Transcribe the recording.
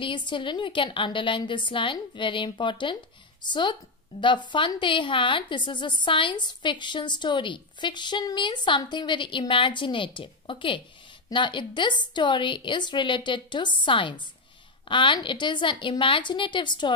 Please children, you can underline this line, very important. So the fun they had, this is a science fiction story. Fiction means something very imaginative. Okay. Now if this story is related to science and it is an imaginative story.